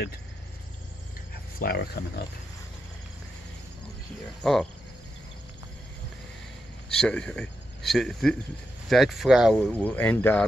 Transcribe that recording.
Have a flower coming up over here. Oh. So that flower will end up.